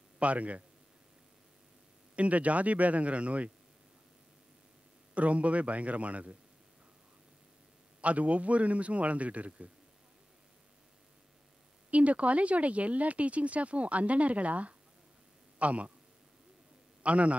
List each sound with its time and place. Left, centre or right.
0.2 s speech: right
2.1 s speech: right
5.1 s speech: right
8.0 s speech: right
11.9 s speech: right
17.0 s speech: right